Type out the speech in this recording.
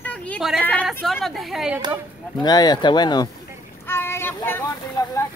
Por esa razón los dejé a ellos dos. Ya está bueno. La gorda y la flaca.